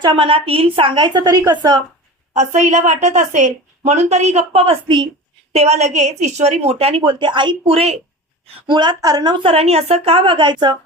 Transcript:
मनातील सांगायचं तरी कसं असं हिला वाटत असेल, म्हणून तरी गप्प बसली. तेव्हा लगेच ईश्वरी मोठ्याने बोलते, आई पुरे, मुळात अर्णव सरांनी असं का वागायचं?